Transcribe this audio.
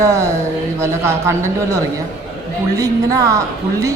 വല്ല കണ്ടന്റ് വല്ലതും ഇറങ്ങിയ പുള്ളി ഇങ്ങനെ പുള്ളി.